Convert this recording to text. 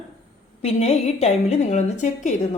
പിന്നെ ഈ ടൈമിൽ നിങ്ങളൊന്ന് ചെക്ക് ചെയ്ത്.